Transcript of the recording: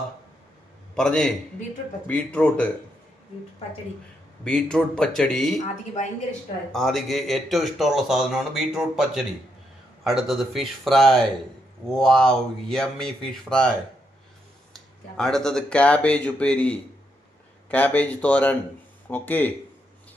പറഞ്ഞേ. ബീട്രൂട്ട് പച്ചടി. Beetroot. Beetroot പച്ചടി. Beetroot പച്ചടി. ആദിക്ക് ഭയങ്കര ഇഷ്ടമായി. ആദിക്ക് ഏറ്റവും ഇഷ്ടമുള്ള സാധനമാണ് ബീട്രൂട്ട് പച്ചടി. അടുത്തത് fish fry. Wow, yummy fish fry. അടുത്തത് കാബേജ് ഉപ്പേരി, കാബേജ് തോരൻ. ഓക്കെ.